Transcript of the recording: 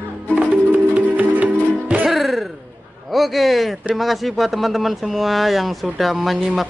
Oke, terima kasih buat teman-teman semua yang sudah menyimak.